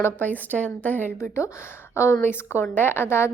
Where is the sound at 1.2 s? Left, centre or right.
Left.